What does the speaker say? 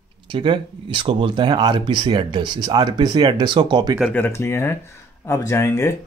ठीक है, इसको बोलते हैं RPC address. इस RPC address को कॉपी करके रख लिए हैं। अब जाएंगे।